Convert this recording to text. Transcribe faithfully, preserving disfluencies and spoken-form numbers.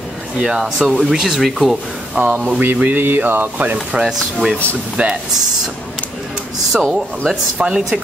Yeah, so which is really cool. Um, we really are quite impressed with that. So let's finally take